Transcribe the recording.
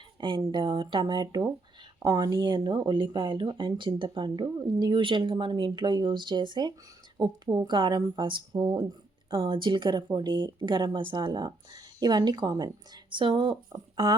And tomato, onion, ఉల్లిపాయలు and చింతపండు. యూజువల్గా మనం ఇంట్లో యూజ్ చేసే ఉప్పు, కారం, పసుపు, జీలకర్ర పొడి, గరం మసాలా ఇవన్నీ కామన్. సో, ఆ